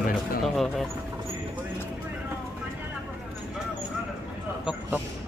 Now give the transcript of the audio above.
떡.